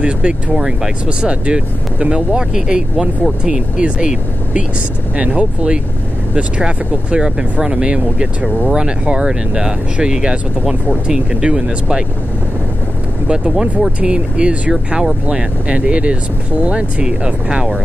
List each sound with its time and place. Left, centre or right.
0.0 s speech: centre
1.0 s speech: right
5.1 s speech: right
13.3 s speech: centre